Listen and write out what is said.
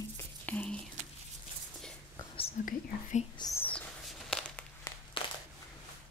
Take a close look at your face.